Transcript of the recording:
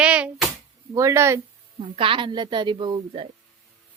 ए golden, काय आणलं तरी बघू जाय.